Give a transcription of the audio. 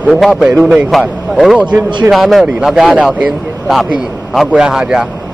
文化北路那一块。我说我去他那里，然后跟他聊天打屁，然后归在他家。